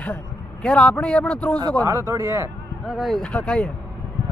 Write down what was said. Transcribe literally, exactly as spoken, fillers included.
खैर आपने ये अपने त्रों से कौन थोड़ी है। कई कई है।